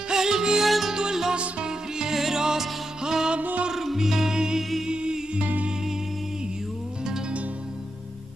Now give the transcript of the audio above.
El viento en las vidrieras, amor mío.